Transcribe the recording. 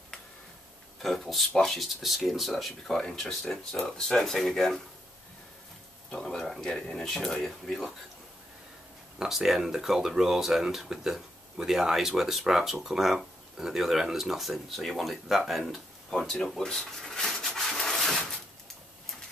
Purple splashes to the skin, so that should be quite interesting. So the same thing again. Don't know whether I can get it in and show you. If you look, that's the end, they call the rose end, with the eyes where the sprouts will come out, and at the other end there's nothing. So you want it that end pointing upwards.